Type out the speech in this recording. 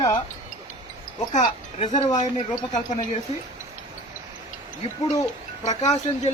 ఒక రిజర్వాయర్ని రూపకల్పన చేసి ఇప్పుడు ప్రకాశం జిల్లా.